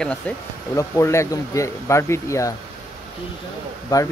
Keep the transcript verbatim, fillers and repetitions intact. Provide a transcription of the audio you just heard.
আছে, এগুলো পরলে একদম বারবি ইয়া বারবি।